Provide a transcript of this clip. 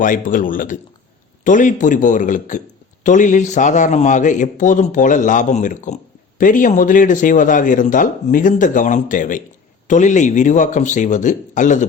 வாய்ப்புகள் உள்ளது. தொழில் புரிபவர்களுக்கு தொழிலில் சாதாரணமாக எப்போதும் போல லாபம் இருக்கும். பெரிய முதலீடு செய்வதாக இருந்தால் மிகுந்த கவனம் தேவை. தொழிலை விரிவாக்கம் செய்வது அல்லது